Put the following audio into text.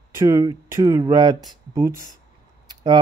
Two red boots.